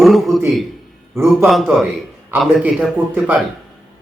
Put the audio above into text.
অনুভূতির রূপান্তরে আমরা কি এটা করতে পারি?